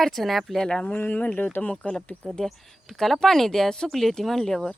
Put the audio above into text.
अडचण आहे आपल्याला, म्हणून म्हणलं होतं मकाला पिकं द्या, पिकाला पाणी द्या, सुकली होती म्हणल्यावर.